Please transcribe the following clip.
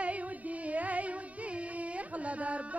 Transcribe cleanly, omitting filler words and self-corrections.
ودي اي ودي خلا.